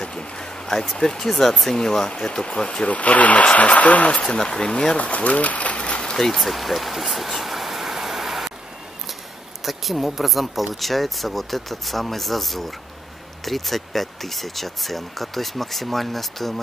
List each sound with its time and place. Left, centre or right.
0.0 s a sound: left
0.9 s speech: centre
2.9 s speech: left
4.4 s speech: left
4.9 s speech: left
5.8 s a sound: left
6.1 s speech: centre
6.4 s vehicle: centre
9.7 s speech: centre